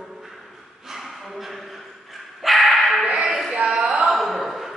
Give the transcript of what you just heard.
There you go.